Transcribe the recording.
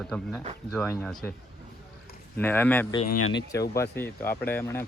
તમને જો અહીંયા છે ને અમે બે અહીંયા નીચે ઊભા છીએ. તો આપણે હમણાં.